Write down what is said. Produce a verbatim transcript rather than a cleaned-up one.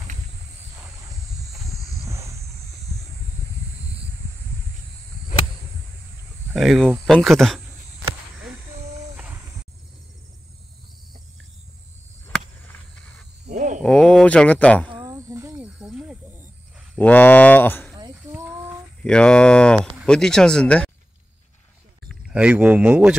아이고, 벙커다. 오, 잘 갔다. 와. 야, 버디 찬스인데? 아이고, 뭐고.